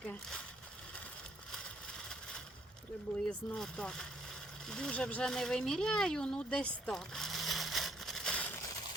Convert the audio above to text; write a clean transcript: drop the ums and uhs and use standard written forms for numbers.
Приблизно так. Дуже вже не виміряю, ну десь так.